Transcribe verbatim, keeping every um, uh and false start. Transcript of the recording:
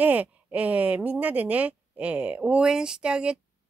で、えー、みんなでね、えー、応援してあげ